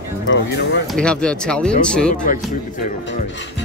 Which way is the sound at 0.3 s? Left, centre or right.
Left.